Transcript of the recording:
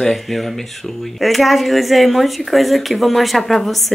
Certo, Deus abençoe. Eu já agilizei um monte de coisa aqui, vou mostrar pra vocês.